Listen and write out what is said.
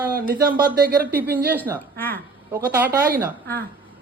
నిజామాబాద్ దగ్గర టిఫిన్ చేసిన, ఒక తాట ఆగిన.